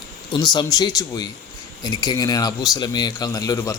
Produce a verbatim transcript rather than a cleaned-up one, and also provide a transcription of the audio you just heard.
ഒന്ന് സംശയിച്ചു പോയി, എനിക്കെങ്ങനെയാണ് അബൂ സലമയേക്കാൾ നല്ലൊരു ഭർത്താവ്.